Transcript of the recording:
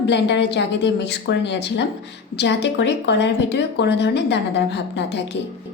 ব্লেন্ডারের জাগে দিয়ে মিক্স করে নিয়েছিলাম, যাতে করে কলার ভেতরে কোনো ধরনের দানাদার ভাব না থাকে।